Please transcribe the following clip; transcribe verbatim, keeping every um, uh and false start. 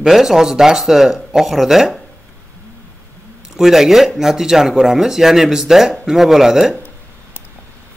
Biz hozir darsni oxirida quyidagi natijani ko'ramiz. Ya'ni bizda nima bo'ladi?